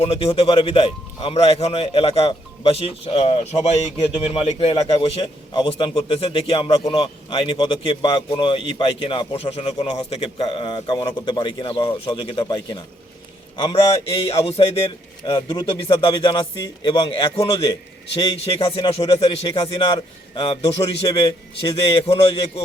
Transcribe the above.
অবনতি হতে পারে বিদায় আমরা এখনো এলাকাবাসী সবাই এই জমির মালিকরা এলাকায় বসে অবস্থান করতেছে। দেখি আমরা কোনো আইনি পদক্ষেপ বা কোনো পাই কিনা, প্রশাসনের কোনো হস্তক্ষেপ কামনা করতে পারি কিনা বা সহযোগিতা পাই কিনা। আমরা এই আবু সাইদের দ্রুত বিচার দাবি জানাচ্ছি এবং এখনও যে সেই শেখ হাসিনা, স্বৈরাচারী শেখ হাসিনার দোসর হিসেবে সে যে এখনও যে